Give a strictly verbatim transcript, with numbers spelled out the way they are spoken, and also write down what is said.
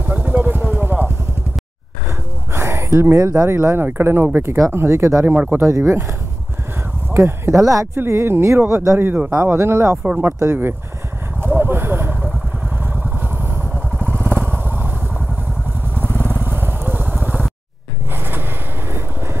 ಇಲ್ಲಿ ಮೇಲೆ ದಾರಿ ಇಲ್ಲ, ನಾವು ಈ ಕಡೆನೇ ಹೋಗ್ಬೇಕೀಗ, ಅದಕ್ಕೆ ದಾರಿ ಮಾಡ್ಕೋತಾ ಇದ್ದೀವಿ. ಓಕೆ, ಇದೆಲ್ಲ ಆ್ಯಕ್ಚುಲಿ ನೀರು ಹೋಗೋ ದಾರಿ ಇದು, ನಾವು ಅದನ್ನೆಲ್ಲ ಆಫ್ ರೋಡ್ ಮಾಡ್ತಾಯಿದ್ದೀವಿ.